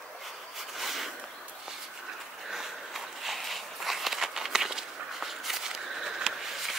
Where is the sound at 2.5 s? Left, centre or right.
Centre.